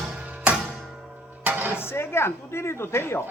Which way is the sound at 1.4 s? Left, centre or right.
Right.